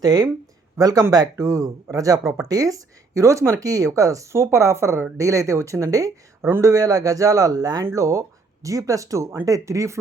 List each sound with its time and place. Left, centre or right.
0.0 s speech: right
6.4 s speech: right
7.9 s speech: right